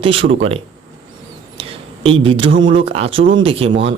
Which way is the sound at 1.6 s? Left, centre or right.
Right.